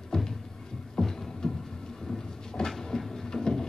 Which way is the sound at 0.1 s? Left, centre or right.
Centre.